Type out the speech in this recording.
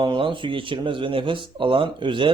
Su geçirmez ve nefes alan özel.